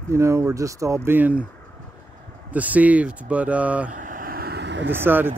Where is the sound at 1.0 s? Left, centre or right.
Right.